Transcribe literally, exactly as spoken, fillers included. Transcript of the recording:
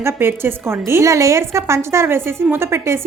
పేర్ చేసుకోండి. ఇలా లేయర్స్ గా పంచదార వేసేసి మూత పెట్టేసి.